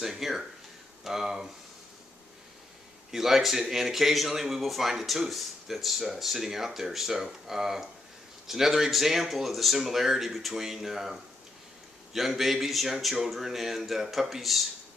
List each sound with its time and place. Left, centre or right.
0.0 s a man's voice: centre
3.1 s a man's voice: centre